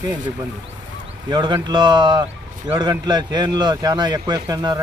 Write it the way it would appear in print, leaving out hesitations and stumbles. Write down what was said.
ఇంత ఇబ్బంది. 7 గంటల చేనులో చాలా ఎక్కువ వేసుకున్నారు.